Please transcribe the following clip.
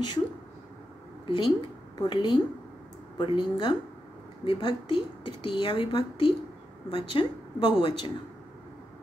लिंग, पुल्लिंग, पुल्लिंगम, विभक्ति, तृतीया विभक्ति, वचन, बहुवचन।